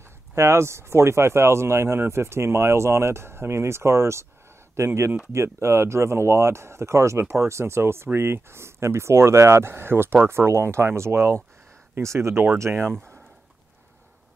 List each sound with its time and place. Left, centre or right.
0.3 s speech: right